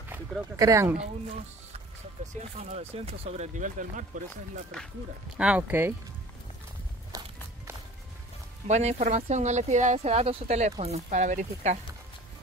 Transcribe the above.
Yo creo que Créanme. A unos 700, 900 sobre el nivel del mar, por eso es la frescura. Ah, ok. Buena información, no le tira ese dato a su teléfono para verificar.